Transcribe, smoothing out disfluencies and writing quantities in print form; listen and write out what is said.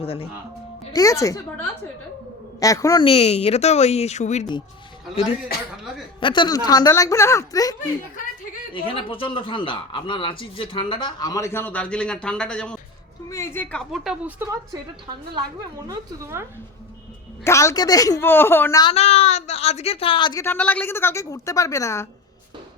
তাহলে ঠিক আছে। এখনো নেই, এটা তো ওই সুবীর দি। যদি আচ্ছা, ঠান্ডা লাগবে না রাত্রে? এখানে প্রচন্ড ঠান্ডা। আপনার রাঁচির যে ঠান্ডাটা, আমার এখানেও দার্জিলিং এর ঠান্ডাটা যেমন। তুমি এই যে কাপড়টা বুঝতে পারছো, এটা ঠান্ডা লাগবে মনে হচ্ছে তোমার? কালকে দেখবো। না না, আজকে ঠান্ডা লাগলে কিন্তু কালকে ঘুরতে পারবে না।